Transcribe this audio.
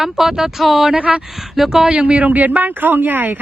มปตทนะคะ แล้วก็ยังมีโรงเรียนบ้านคลองใหญ่ค่ะ